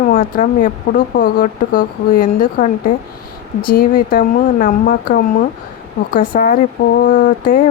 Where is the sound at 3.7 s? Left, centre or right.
Left.